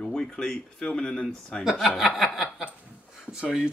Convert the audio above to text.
Your weekly filming and entertainment show. So you.